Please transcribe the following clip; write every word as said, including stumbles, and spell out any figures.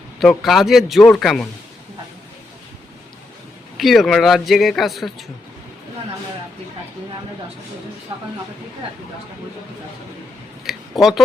তো কাজের জোর কেমন? ভালো। কীরকম রাত জেগে কাজ করছো? না না, আমরা রাত্রির কাজ করি না, আমরা দশটা পর্যন্ত, সকাল নটা থেকে রাত্রি দশটা পর্যন্ত কাজ করি। কত?